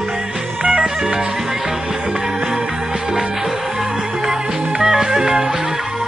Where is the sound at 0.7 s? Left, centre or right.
Centre.